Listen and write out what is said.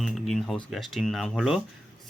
Green house গ্যাসটির নাম হলো।